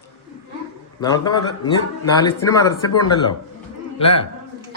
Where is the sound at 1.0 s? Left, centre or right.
Centre.